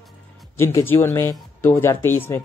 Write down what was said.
जिनके जीवन में 2023 में।